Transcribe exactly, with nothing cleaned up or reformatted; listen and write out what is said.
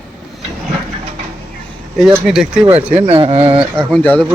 এই আপনি দেখতেই পাচ্ছেন, এখন যাদবপুর।